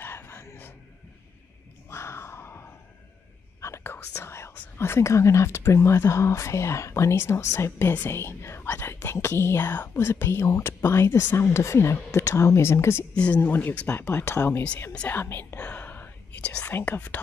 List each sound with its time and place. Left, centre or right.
0.0 s whispering: left
1.9 s a sound: left
3.6 s whispering: left
4.7 s a woman's voice: left
13.1 s speech: centre
13.4 s a woman's voice: left
14.9 s speech: centre
15.1 s a woman's voice: left
15.6 s whispering: left
16.7 s speech: left